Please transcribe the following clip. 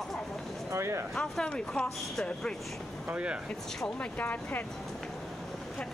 Oh yeah. After we cross the bridge. Oh yeah. It's 寵物街 Pet.